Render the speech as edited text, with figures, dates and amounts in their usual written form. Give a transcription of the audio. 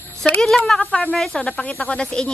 So, yun lang mga farmers. So, napakita ko na sa inyo.